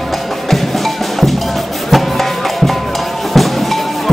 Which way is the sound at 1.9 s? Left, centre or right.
Centre.